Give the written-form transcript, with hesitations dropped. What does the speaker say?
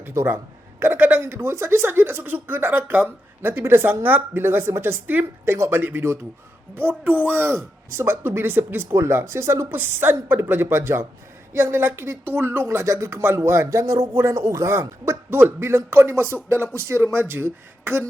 Kita orang. Kadang-kadang yang kedua, saja-saja nak suka-suka nak rakam, nanti bila sangap, bila rasa macam steam, tengok balik video tu. Bodoh lah. Sebab tu bila saya pergi sekolah, saya selalu pesan pada pelajar-pelajar, yang lelaki ni tolonglah jaga kemaluan, jangan rogol anak orang. Betul, bila kau ni masuk dalam usia remaja, kena